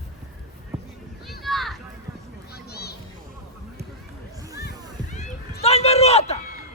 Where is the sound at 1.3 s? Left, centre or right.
Centre.